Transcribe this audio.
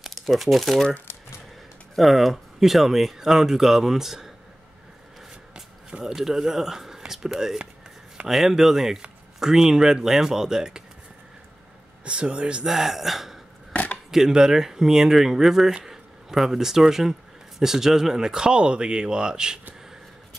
For 4/4. I don't know. You tell me. I don't do goblins. Expedite. I am building a green-red landfall deck. So there's that. Getting better. Meandering River, Prophet Distortion, This is Judgment, and the Call of the Gatewatch.